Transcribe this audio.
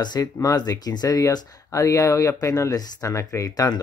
Hace más de 15 días, a día de hoy apenas les están acreditando.